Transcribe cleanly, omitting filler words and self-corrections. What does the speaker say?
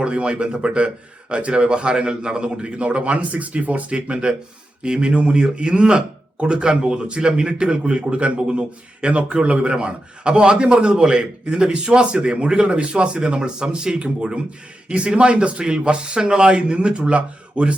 ഹൈക്കോടതിയുമായി ബന്ധപ്പെട്ട് ചില വ്യവഹാരങ്ങൾ നടന്നുകൊണ്ടിരിക്കുന്നു. അവിടെ 164 സ്റ്റേറ്റ്മെന്റ് ഈ മിനു മുനീർ ഇന്ന് കൊടുക്കാൻ പോകുന്നു, ചില മിനിറ്റുകൾക്കുള്ളിൽ കൊടുക്കാൻ പോകുന്നു എന്നൊക്കെയുള്ള വിവരമാണ്. അപ്പോൾ ആദ്യം പറഞ്ഞതുപോലെ ഇതിന്റെ വിശ്വാസ്യതയെ, മൊഴികളുടെ വിശ്വാസ്യതയെ നമ്മൾ സംശയിക്കുമ്പോഴും ഈ സിനിമാ ഇൻഡസ്ട്രിയിൽ വർഷങ്ങളായി നിന്നിട്ടുള്ള ഒരു